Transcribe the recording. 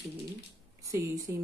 สี